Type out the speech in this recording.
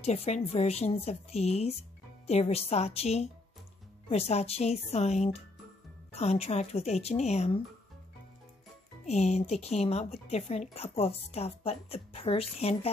Different versions of these. They're Versace. Versace signed contract with H&M, and they came up with different couple of stuff, but the purse, handbag.